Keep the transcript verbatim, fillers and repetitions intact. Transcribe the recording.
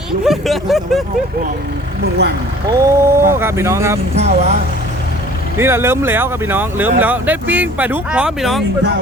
ลูกที่ภาคตะวันออกของเมืองวัง โอ้ครับพี่น้องครับ ข้าววะ นี่แหละเริ่มแล้วครับพี่น้องเริ่มแล้วได้ปิ้งปลาดุกพร้อมพี่น้อง ข้าว